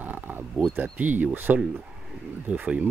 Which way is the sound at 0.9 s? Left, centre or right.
Centre.